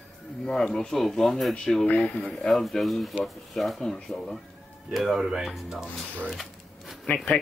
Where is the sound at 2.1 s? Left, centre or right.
Left.